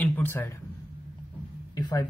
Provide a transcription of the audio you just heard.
Input side. If I